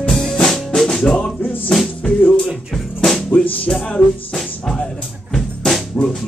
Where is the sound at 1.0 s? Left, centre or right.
Left.